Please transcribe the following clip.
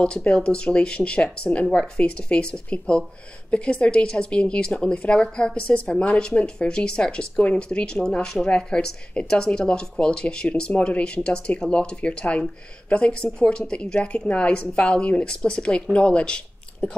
To build those relationships and work face to face with people. Because their data is being used not only for our purposes, for management, for research, it's going into the regional and national records, it does need a lot of quality assurance. Moderation does take a lot of your time. But I think it's important that you recognise and value and explicitly acknowledge the